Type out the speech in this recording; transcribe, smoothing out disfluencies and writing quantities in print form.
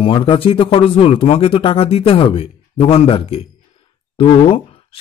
তোমার কাছেই তো খরচ হলো, তোমাকে তো টাকা দিতে হবে দোকানদারকে। তো।